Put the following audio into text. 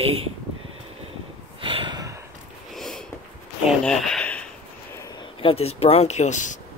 And I got this bronchial.